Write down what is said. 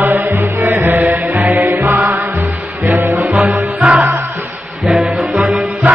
Thế hệ ngày mai, Việt quân sát, Việt quân.